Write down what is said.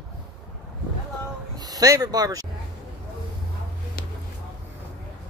Favorite barber.